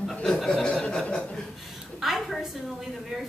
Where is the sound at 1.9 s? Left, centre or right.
Centre.